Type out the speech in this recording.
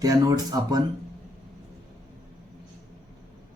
त्या नोट्स आपण.